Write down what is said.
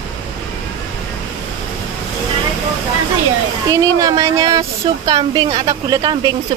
Ini namanya sup kambing atau gulai kambing, sup.